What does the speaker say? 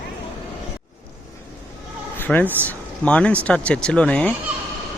Friends, morning star చర్చిలోనే.